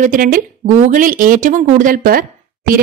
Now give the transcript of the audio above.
2022 ഗൂഗിളിൽ ഏറ്റവും കൂടുതൽ പേർ.